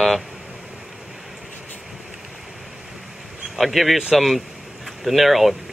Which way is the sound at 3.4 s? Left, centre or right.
Centre.